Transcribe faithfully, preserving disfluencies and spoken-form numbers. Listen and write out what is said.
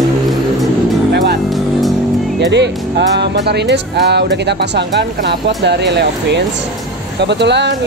Lewat. Jadi uh, motor ini uh, udah kita pasangkan knalpot dari Leovince. Kebetulan.